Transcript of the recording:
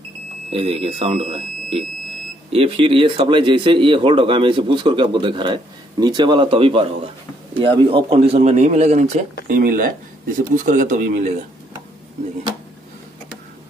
ये देखिए साउंड हो रहा है। ये फिर ये सप्लाई जैसे ये होल्ड होगा, मैं इसे पुश करके आपको दिखा रहा है, नीचे वाला तभी पार होगा। ये अभी ऑफ कंडीशन में नहीं मिलेगा, नीचे नहीं मिल रहा है, जैसे पुश करेगा तभी मिलेगा। देखिए।